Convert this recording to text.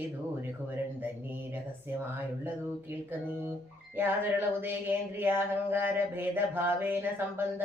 രഘുവരൻ തന്നെ രഹസ്യമായുള്ളതു കേൾക്ക നീ. യാതൊരളവു ദേഹേന്ദ്രിയാഹങ്കാര ഭേദഭാവേന.